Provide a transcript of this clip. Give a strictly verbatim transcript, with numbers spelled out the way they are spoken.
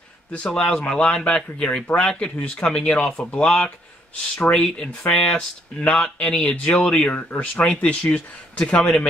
This allows my linebacker, Gary Brackett, who's coming in off a block, straight and fast, not any agility or, or strength issues, to come in and make